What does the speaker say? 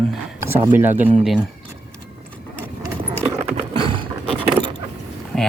Sa kabila ganun din.